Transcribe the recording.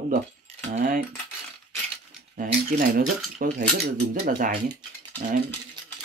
Cũng được. Đấy. Đấy, cái này nó rất có thể rất là dùng rất là dài nhé. Đấy.